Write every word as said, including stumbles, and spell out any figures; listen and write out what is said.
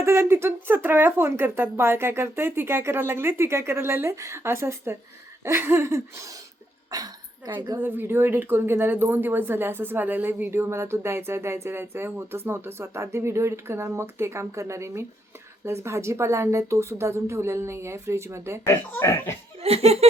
आणि तिथून सतरा वेळा फोन करतात, बाळ काय करतंय, ती काय करायला लागले, ती काय करायला लागले, असं असतं. काय ग, माझा व्हिडिओ एडिट करून घेणार आहे. दोन दिवस झाले असंच व्हायला लागलं. व्हिडिओ मला तो द्यायचा आहे, द्यायचा आहे, द्यायचा आहे, होतच नव्हतं. स्वतः आधी व्हिडिओ एडिट करणार, मग ते काम करणार आहे मी. प्लस भाजीपाला आणलाय, तो सुद्धा अजून ठेवलेला नाही आहे फ्रीजमध्ये.